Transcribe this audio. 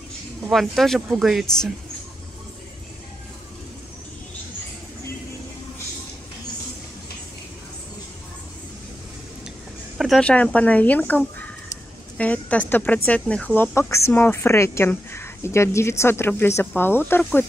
Вон тоже пуговицы. Продолжаем по новинкам. Это стопроцентный хлопок Small Freakin. Идет 900 рублей за полуторку.